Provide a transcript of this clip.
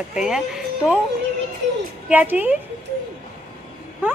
सकते हैं। तो क्या चीज़? हाँ।